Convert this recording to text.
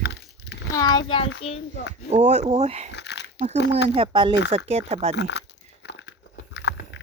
ยายจะกิน โอ้ยโอ้ย มันคือมื่นแท้ ปานเล่นสเก็ตแท้บัดนี้